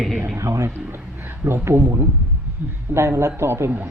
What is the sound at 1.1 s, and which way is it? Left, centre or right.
Speech, right.